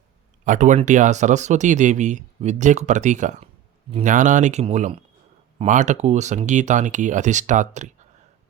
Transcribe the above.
అటువంటి ఆ సరస్వతీదేవి విద్యకు ప్రతీక, జ్ఞానానికి మూలం, మాటకు సంగీతానికి అధిష్టాత్రి.